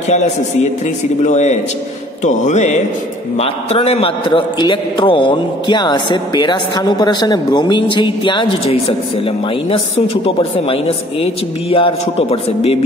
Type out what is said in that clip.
ખ્યાલ હશે, CH3COOH. તો હવે માત્ર ને માત્ર ઇલેક્ટ્રોન ક્યાં હશે? પેરા સ્થાન ઉપર હશે અને બ્રોમિન છે એ ત્યાં જ જઈ શકશે. એટલે માઇનસ શું છૂટો પડશે? માઇનસ HBr છૂટો પડશે. બે.